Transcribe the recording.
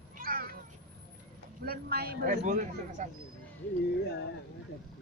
Bulan Mei. Iya.